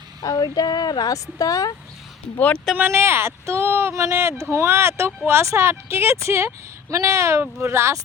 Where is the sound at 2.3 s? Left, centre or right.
Centre.